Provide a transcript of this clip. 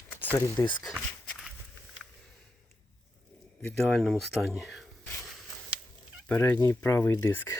Цей диск в ідеальному стані. Передній правий диск.